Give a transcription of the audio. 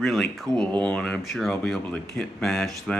Really cool, and I'm sure I'll be able to kit bash that.